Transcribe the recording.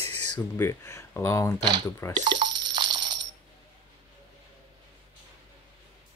This will be a long time to brush.